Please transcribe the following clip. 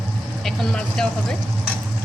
এখন মাছ দেওয়া হবে।